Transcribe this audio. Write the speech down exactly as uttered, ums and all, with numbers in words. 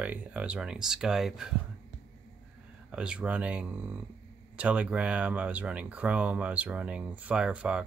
I was running Skype, I was running Telegram, I was running Chrome, I was running Firefox.